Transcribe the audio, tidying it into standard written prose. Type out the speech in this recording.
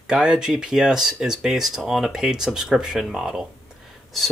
GaiaGPS is based on a paid subscription model.